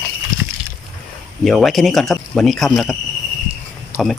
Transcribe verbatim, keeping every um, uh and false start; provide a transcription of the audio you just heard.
เดี๋ยวไว้แค่นี้ก่อนครับ วันนี้ค่ำแล้วครับ ขอไม่